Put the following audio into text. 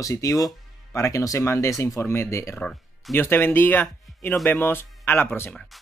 Positivo para que no se mande ese informe de error. Dios te bendiga y nos vemos a la próxima.